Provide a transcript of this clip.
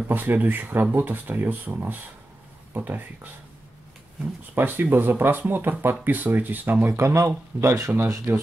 Последующих работ остается у нас Патафикс. Спасибо за просмотр, подписывайтесь на мой канал. Дальше нас ждет